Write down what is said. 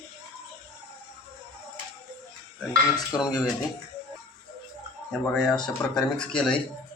Mix करून घेऊया ते. हे बघा, या अशा प्रकारे मिक्स केलं आहे.